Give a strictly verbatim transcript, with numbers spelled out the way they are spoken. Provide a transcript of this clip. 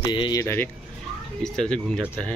ये डायरेक्ट इस तरह से घूम जाता है।